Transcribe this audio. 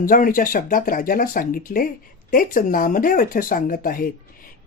समजावणीच्या शब्दात राजाला सांगितले, तेच नामदेव येथे सांगत आहेत.